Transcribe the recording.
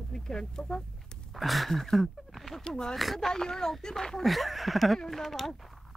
Litt krøll på seg. Og så tunga, vet du. Det gjør det alltid. Da får du det. Så gjør den det der.